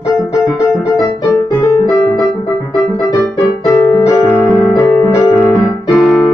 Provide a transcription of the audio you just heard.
(no speech)